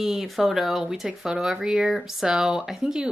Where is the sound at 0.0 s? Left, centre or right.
Centre.